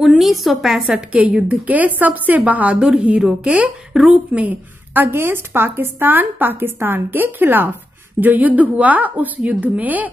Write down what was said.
1965 के युद्ध के सबसे बहादुर हीरो के रूप में। अगेंस्ट पाकिस्तान, पाकिस्तान के खिलाफ जो युद्ध हुआ उस युद्ध में।